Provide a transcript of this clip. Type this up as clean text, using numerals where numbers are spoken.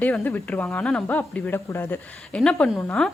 வந்து விட்டுருவாங்க. ஆனால் நம்ம அப்படி விடக்கூடாது. என்ன பண்ணணும்னா,